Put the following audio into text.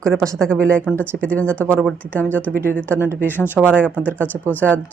করে পাশে থাকা বেল আইকনটা চেপে দিবেন, যাতে পরবর্তীতে আমি যত ভিডিও দিই তার নোটিফিকেশন সবার আগে আপনাদের কাছে পৌঁছায়। আর